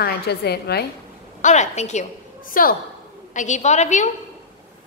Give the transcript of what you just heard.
Just it, right? Alright, thank you. So, I give all of you.